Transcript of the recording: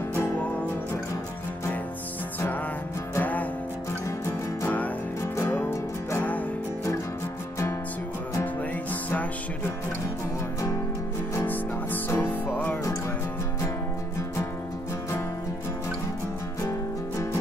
The water. It's time that I go back to a place I should have been born. It's not so far away.